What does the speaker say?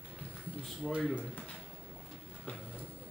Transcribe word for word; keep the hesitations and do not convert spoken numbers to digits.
Usvojile.